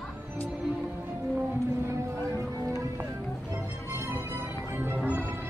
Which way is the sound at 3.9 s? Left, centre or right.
Right.